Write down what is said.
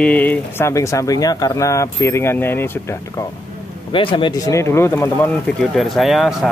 Samping-sampingnya karena piringannya ini sudah dekok. Oke, sampai di sini dulu teman-teman video dari saya.